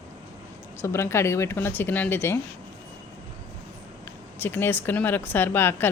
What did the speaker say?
శుభ్రం కడిగి పెట్టుకున్న చికెన్ అండి ఇది. చికెన్ వేసుకుని మరొకసారి బాగా.